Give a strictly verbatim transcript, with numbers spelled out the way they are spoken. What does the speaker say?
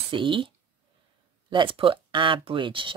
C, let's put our bridge.